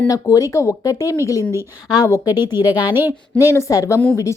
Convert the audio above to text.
కోరిక ఒక్కటే మిగిలింది. ఆ ఒక్కటి తీరగానే నేను సర్వము విడిచి.